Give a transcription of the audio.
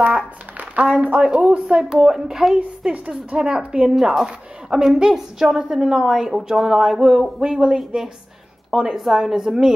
That. And I also bought, in case this doesn't turn out to be enough, I mean this, Jonathan and I, or John and I, will eat this on its own as a meal.